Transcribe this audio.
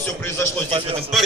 Все произошло здесь, в этом парке.